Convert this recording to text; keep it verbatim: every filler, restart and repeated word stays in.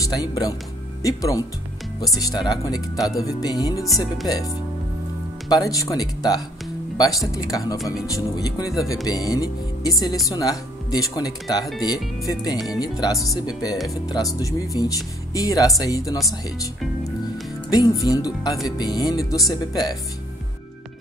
Está em branco. E pronto, você estará conectado à V P N do C B P F. Para desconectar, basta clicar novamente no ícone da V P N e selecionar Desconectar de V P N C B P F dois mil e vinte e irá sair da nossa rede. Bem-vindo à V P N do C B P F.